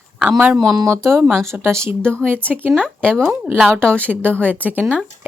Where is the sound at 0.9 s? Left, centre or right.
Right.